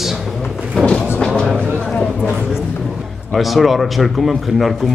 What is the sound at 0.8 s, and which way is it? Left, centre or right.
Speech, centre.